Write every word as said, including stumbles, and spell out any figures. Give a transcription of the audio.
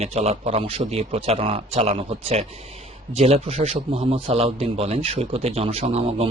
চলার পরামর্শ দিয়ে প্রচারণা চালানো হচ্ছে। জেলা প্রশাসক মোহাম্মদ সালাউদ্দিন বলেন, সৈকতে জনসমাগম।